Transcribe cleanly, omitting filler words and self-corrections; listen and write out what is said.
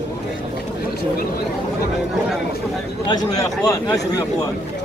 اجروا يا اخوان، اجروا يا اخوان.